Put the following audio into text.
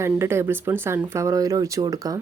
2 table spoon sunflower oil ഒഴിച്ചു കൊടുക്കാം.